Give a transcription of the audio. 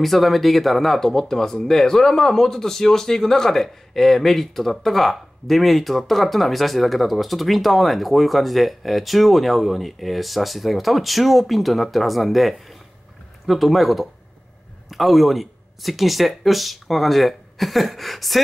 見定めていけたらなと思ってますんで、それはまあもうちょっと使用していく中で、メリットだったか、デメリットだったかっていうのは見させていただけたらと思います。ちょっとピント合わないんで、こういう感じで、中央に合うように、させていただきます。多分中央ピントになってるはずなんで、ちょっとうまいこと、合うように接近して、よし、こんな感じで。